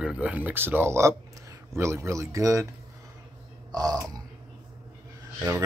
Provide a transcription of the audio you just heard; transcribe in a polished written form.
We're going to go ahead and mix it all up really, really good. And then we're